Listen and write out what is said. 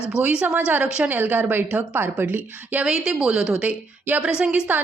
भोई समाज आरक्षण एल्गार बैठक पार पडली. यावेळी ते बोलत होते. याप्रसंगी स्थानिक